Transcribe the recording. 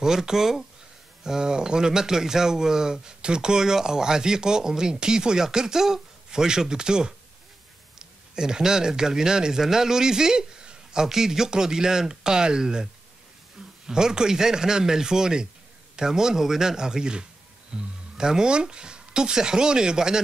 هوركو أنا مثلو إذا تركويو أو عذيقو أمرين كيفو يا قرتو فويشو دكتور إن حنان إذ قلبنان إذا لا لوريثي أكيد يقرأ ديلان قال. هوركو إذا حنان ملفوني تامون هو بنان أغيري تامون طب سحروني وبعدين.